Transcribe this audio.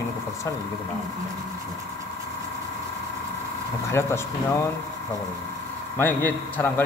있는 것보다 차라리 이게 더 나은 것 같아요. 갈렸다 싶으면 갈아버리고. 만약 이게 잘 안